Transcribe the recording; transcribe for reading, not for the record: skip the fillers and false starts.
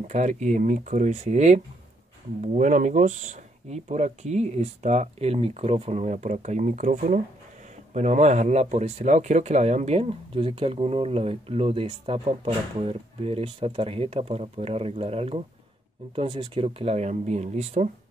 Card y de micro SD. Bueno, amigos, y por aquí está el micrófono. Vea, por acá hay un micrófono. Bueno, vamos a dejarla por este lado. Quiero que la vean bien. Yo sé que algunos lo destapan para poder ver esta tarjeta, para poder arreglar algo. Entonces quiero que la vean bien, ¿listo?